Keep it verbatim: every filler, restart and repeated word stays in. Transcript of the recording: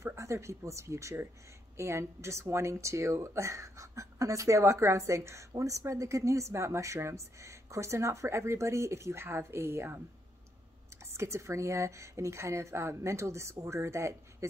For other people's future, and just wanting to, honestly, I walk around saying, I want to spread the good news about mushrooms. Of course, they're not for everybody. If you have a um, schizophrenia, any kind of uh, mental disorder that is